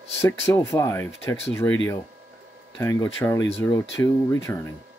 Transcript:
605 Texas Radio, Tango Charlie 02 returning.